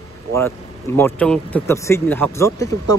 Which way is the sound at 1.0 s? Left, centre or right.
Centre.